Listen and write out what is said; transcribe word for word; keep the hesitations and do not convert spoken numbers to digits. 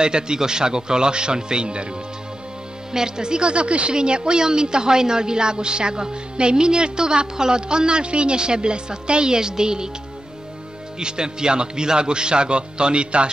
Elfelejtett igazságokra lassan fény derült. Mert az igazak ösvénye olyan, mint a hajnal világossága, mely minél tovább halad, annál fényesebb lesz a teljes délig. Isten fiának világossága, tanítása.